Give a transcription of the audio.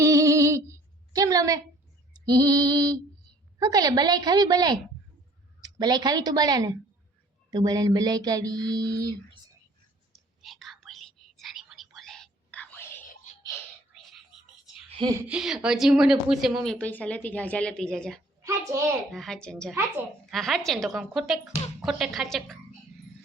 કેમ લમે? શું કરે? બલાઈ ખાવી? બલાઈ, બલાઈ ખાવી તું બળાને? તું બળાને બલાઈ ખાવી? એ કામ બોલી, સાની મુની બોલે, કામ બોલી. હજી મને પૂછે, મમ્મી પૈસા લેતી જા, જા લેતી જા, જા. હાચે. હા, હાચન જા. હાચે. હા, હાચન તો કામ ખોટે ખોટે ખાચક.